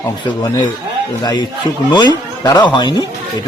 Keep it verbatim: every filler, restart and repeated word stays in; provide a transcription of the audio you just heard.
অংশগ্রহণের ইচ্ছুক নই, তারা হয়নি। এটা।